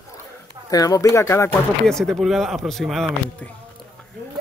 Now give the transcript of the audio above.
Tenemos viga cada 4 pies 7 pulgadas aproximadamente.